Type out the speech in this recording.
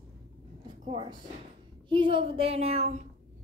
Of course. He's over there now.